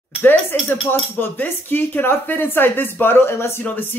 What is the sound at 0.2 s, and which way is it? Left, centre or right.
Speech, left.